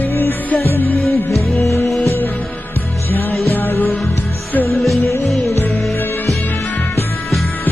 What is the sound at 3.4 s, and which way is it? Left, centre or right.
Music, left.